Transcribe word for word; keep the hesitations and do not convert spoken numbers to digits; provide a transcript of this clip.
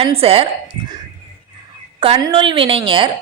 Answer கண்ணுள் வினைஞர்.